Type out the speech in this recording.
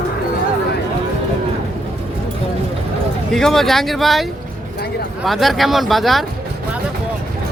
কি খবর জাহাঙ্গীর ভাই, বাজার কেমন? বাজার?